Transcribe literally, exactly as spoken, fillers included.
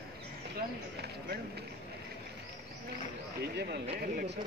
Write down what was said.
ఏం చేయమని?